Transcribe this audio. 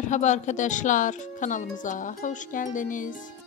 Merhaba arkadaşlar, kanalımıza hoş geldiniz.